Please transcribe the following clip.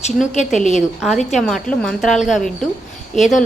చిన్నుకే తెలియదు. ఆదిత్య మాటలు మంత్రాలుగా వింటూ ఏదో.